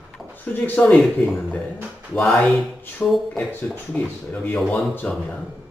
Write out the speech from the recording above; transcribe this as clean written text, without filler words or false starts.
수직선이 이렇게 있는데 y축, x축이 있어. 여기가 원점이야.